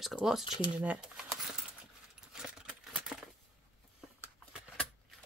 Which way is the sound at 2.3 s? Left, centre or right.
Centre.